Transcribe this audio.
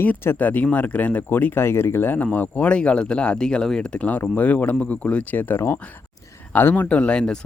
நீர்ச்சத்து அதிகமாக இருக்கிற இந்த கொடி காய்கறிகளை நம்ம கோடை காலத்தில் அதிக அளவு எடுத்துக்கலாம். ரொம்பவே உடம்புக்கு குளிர்ச்சியை தரும். அது மட்டும் இல்லை, இந்த